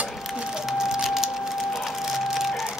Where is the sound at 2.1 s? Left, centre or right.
Centre.